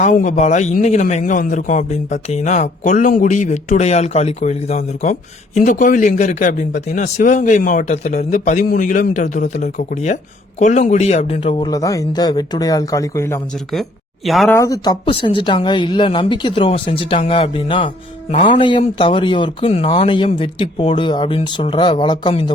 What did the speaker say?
நான் உங்க பாலா. இன்னைக்கு நம்ம எங்க வந்திருக்கோம் அப்படின்னு பார்த்தீங்கன்னா, கொல்லங்குடி வெட்டுடையாள் காளி கோயிலுக்கு தான் வந்திருக்கோம். இந்த கோவில் எங்க இருக்கு அப்படின்னு பார்த்தீங்கன்னா, சிவகங்கை மாவட்டத்திலிருந்து 13 கிலோமீட்டர் தூரத்தில் இருக்கக்கூடிய கொல்லங்குடி அப்படின்ற ஊர்ல தான் இந்த வெட்டுடையாள் காளி கோயில் அமைஞ்சிருக்கு. யாராவது தப்பு செஞ்சுட்டாங்க, இல்ல நம்பிக்கை துரோகம் செஞ்சுட்டாங்க அப்படின்னா, நாணயம் தவறியோருக்கு நாணயம் வெட்டி போடு அப்படின்னு சொல்ற வழக்கம் இந்த